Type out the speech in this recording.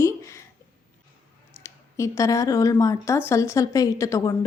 ಈ ಥರ ರೋಲ್ ಮಾಡ್ತಾ ಸ್ವಲ್ಪ ಸ್ವಲ್ಪ ಹಿಟ್ಟು ತೊಗೊಂಡು.